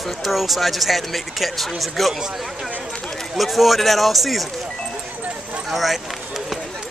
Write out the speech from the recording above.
Throw, so I just had to make the catch. It was a good one. Look forward to that all season. All right.